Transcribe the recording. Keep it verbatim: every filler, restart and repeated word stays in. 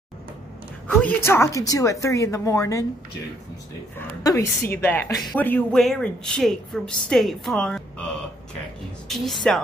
Who you talking to at three in the morning? Jake from State Farm. Let me see that. What are you wearing, Jake from State Farm? Uh, khakis. She sounds.